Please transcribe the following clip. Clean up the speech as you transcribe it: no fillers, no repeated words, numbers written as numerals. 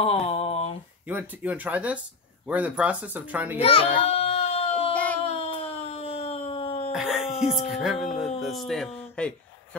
You want to try this? We're in the process of trying to get Jack. He's grabbing the stamp. Hey, come.